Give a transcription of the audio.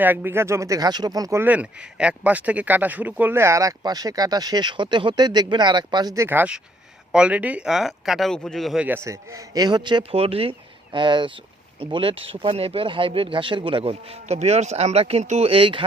এক বিঘা জমিতে ঘাস রোপণ করলেন, এক পাশ থেকে কাটা শুরু করলে আর এক পাশে কাটা শেষ হতে হতেই দেখবেন আর এক পাশ দিয়ে ঘাস অলরেডি কাটার উপযোগী হয়ে গেছে। এই হচ্ছে 4G bullet super Napier hybrid ঘাসের গুণাগুণ। তো ভিউয়ার্স, আমরা কিন্তু এই ঘাস।